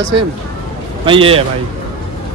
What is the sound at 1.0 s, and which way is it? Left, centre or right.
Speech, centre.